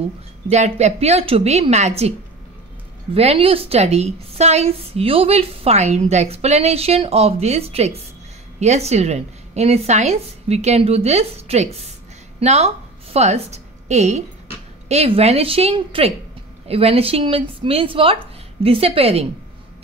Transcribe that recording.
That appear to be magic. When you study science, you will find the explanation of these tricks. Yes, children, in science, we can do these tricks. Now, first, A vanishing trick. A vanishing means what? Disappearing.